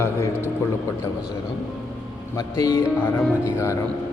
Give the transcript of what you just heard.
எடுத்துக்கொள்ளப்பட்ட வசனம் மத்தேயு 6ஆம் அதிகாரம்.